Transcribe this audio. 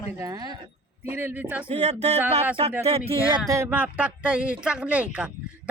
का ती रेल्वेचा ती येते माप टाकते, ती येते माप टाकते, ही चांगले आहे का?